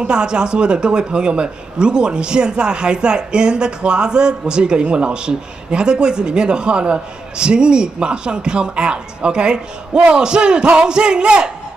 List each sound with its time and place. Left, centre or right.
0.0 s a man's voice: right